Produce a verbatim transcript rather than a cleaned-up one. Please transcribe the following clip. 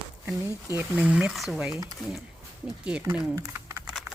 อันนี้เกรดหนึ่งเม็ดสวยเนี่ยนี่เกรดหนึ่ง